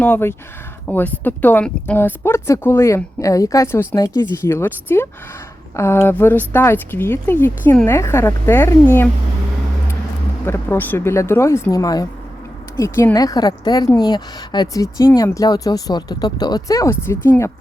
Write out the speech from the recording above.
Новий. Ось, тобто спор — це коли якась ось на якійсь гілочці виростають квіти, які не характерні, перепрошую, біля дороги знімаю, які не характерні цвітінням для оцього сорту. Тобто оце ось цвітіння.